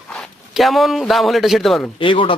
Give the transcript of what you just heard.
কেমন দাম হলে এটা ছেড়তে পারবেন? এই গোটা।